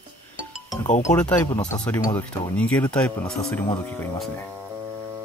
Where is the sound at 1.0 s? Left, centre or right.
Centre.